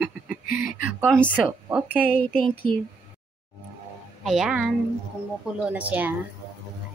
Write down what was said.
Corn soup. Okay, thank you. Ayan, kumukulo na siya.